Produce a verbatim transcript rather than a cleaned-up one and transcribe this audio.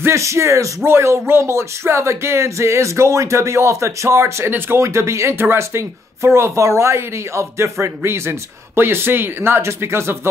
This year's Royal Rumble Extravaganza is going to be off the charts, and it's going to be interesting for a variety of different reasons. But you see, not just because of the